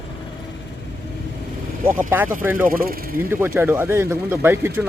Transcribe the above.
ఒక పాత ఫ్రెండ్ ఒకడు ఇంటికి వచ్చాడు. అదే ఇంతకుముందు బైక్ ఇచ్చి.